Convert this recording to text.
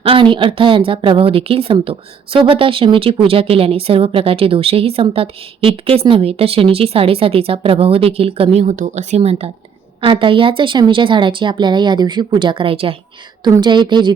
आणि अडथळ्यांचा प्रभाव देखील संपतो. सोबतच शमीची पूजा केल्याने सर्व प्रकारचे दोषही संपतात. इतकेच नव्हे तर शनीची साडेसातीचा प्रभाव देखील कमी होतो असे म्हणतात. आता याच शमीच्या झाडाची आपल्याला या दिवशी पूजा करायची आहे. तुमच्या इथे.